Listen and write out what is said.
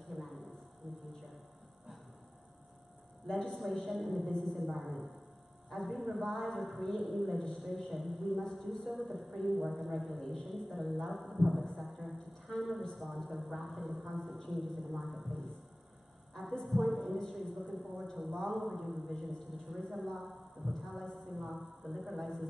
Caymanians in the future. Legislation and the business environment. As we revise or create new legislation, we must do so with a framework and regulations that allow for the public sector to timely respond to the rapid and constant changes in the marketplace. At this point, the industry is looking forward to long overdue revisions to the tourism law, the hotel licensing law, the liquor license